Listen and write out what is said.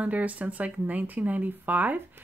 Since like 1995.